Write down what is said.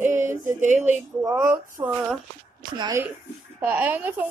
Is the daily vlog for tonight. I don't know if I'm